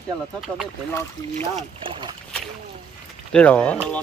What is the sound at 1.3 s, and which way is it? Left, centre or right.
Speech, right.